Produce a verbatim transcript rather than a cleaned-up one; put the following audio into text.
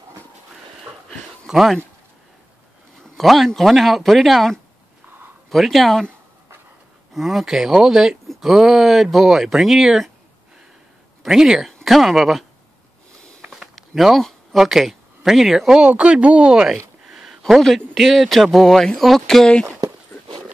Go on. Go on. Go on the house. Put it down. Put it down. Okay, hold it. Good boy. Bring it here. Bring it here. Come on, Bubba. No? Okay. Bring it here. Oh, good boy. Hold it. It's a boy. Okay.